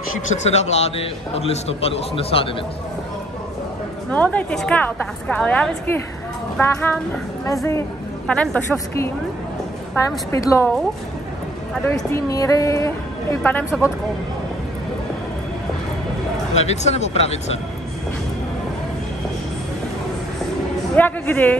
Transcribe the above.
Nejlepší předseda vlády od listopadu 89. No, to je těžká otázka, ale já vždycky váhám mezi panem Tošovským, panem Špidlou a do jisté míry i panem Sobotkou. Levice nebo pravice? Jak kdy?